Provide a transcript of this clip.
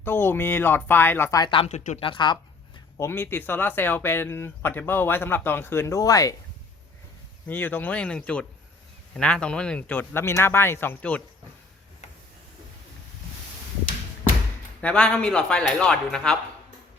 ตู้มีหลอดไฟหลอดไฟตามจุดๆนะครับ ผมมีติดโซลาร์เซลล์เป็น portable ไว้สำหรับตอนกลางคืนด้วย มีอยู่ตรงนู้นอีกหนึ่งจุด เห็นนะตรงนู้นหนึ่งจุด แล้วมีหน้าบ้านอีกสองจุด ในบ้านก็มีหลอดไฟหลายหลอดอยู่นะครับ